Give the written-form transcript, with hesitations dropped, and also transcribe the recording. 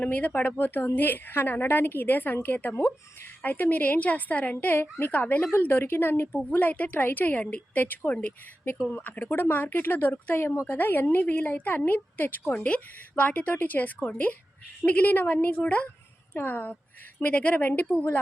మీద పడబోతోంది అని అనడానికి ఇదే సంకేతము. అయితే మీరు ఏం చేస్తారంటే మీకు అవైలబుల్ దొరికినన్ని పువ్వులు అయితే ట్రై చేయండి, తెచ్చుకోండి. మీకు అక్కడ కూడా మార్కెట్లో దొరుకుతాయేమో కదా, ఎన్ని వీలైతే అన్నీ తెచ్చుకోండి, వాటితోటి చేసుకోండి. మిగిలినవన్నీ కూడా మీ దగ్గర వెండి పువ్వులు.